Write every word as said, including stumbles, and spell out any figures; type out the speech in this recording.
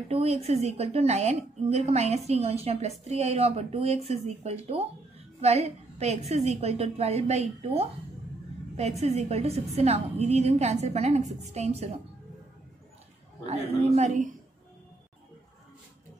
Two x is equal to nine. இங்கே இருக்க minus three இங்கே வந்துச்சுன்னா ப்ளஸ் த்ரீ ஆயிரும். அப்போ two x is equal to twelve. இப்போ x is equal to twelve by two. இப்போ X is equal to சிக்ஸ்னு ஆகும். இது இதுவும் கேன்சல் பண்ணால் எனக்கு சிக்ஸ் டைம்ஸ் வரும். அதே மாதிரி.